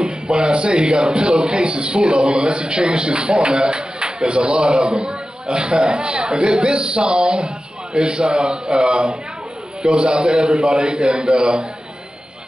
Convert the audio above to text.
When I say he got a pillowcase is full of them, unless he changed his format, there's a lot of them. This song is goes out to everybody, and.